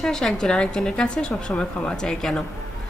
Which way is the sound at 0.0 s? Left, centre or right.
Centre.